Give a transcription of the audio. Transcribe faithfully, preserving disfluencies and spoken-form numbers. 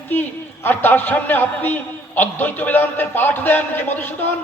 আর তার সামনে আপনি অদ্বৈত বেদান্তের পাঠ দেন যে মধুসূদন।